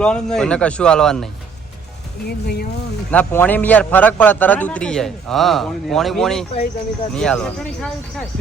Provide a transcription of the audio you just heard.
કોઈને કશું હાલવાનું નહીં. ના, પોણી યાર ફરક પડે, તરત ઉતરી જાય. હા, પોણી પોણી નહીં હાલવાનું.